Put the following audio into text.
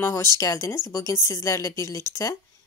Hoş geldiniz. Bugün sizlerle birlikte